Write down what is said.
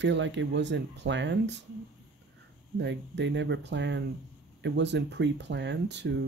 Feel like it wasn't planned. Like they never planned, it wasn't pre-planned to.